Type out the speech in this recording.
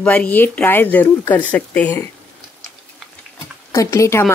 बार ये ट्राई ज़रूर कर सकते हैं। कटलेट हम।